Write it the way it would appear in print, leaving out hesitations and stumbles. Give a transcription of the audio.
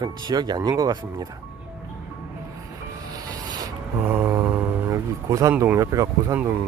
지역이 아닌 것 같습니다. 여기 고산동, 옆에가 고산동.